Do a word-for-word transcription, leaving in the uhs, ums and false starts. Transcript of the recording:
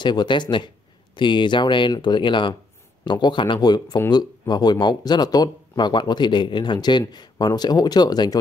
Server test này thì giao đây kiểu như là nó có khả năng hồi phòng ngự và hồi máu rất là tốt, và các bạn có thể để lên hàng trên và nó sẽ hỗ trợ dành cho.